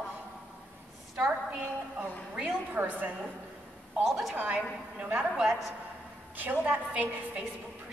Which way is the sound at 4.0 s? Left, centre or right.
Centre.